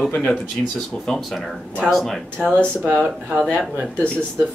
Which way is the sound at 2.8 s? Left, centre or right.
Right.